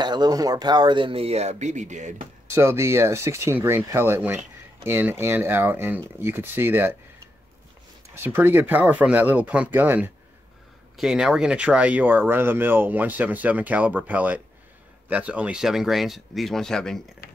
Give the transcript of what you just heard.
A little more power than the BB did. So the 16 grain pellet went in and out, and you could see that some pretty good power from that little pump gun. Okay, now we're going to try your run-of-the-mill 177 caliber pellet. That's only 7 grains. These ones have been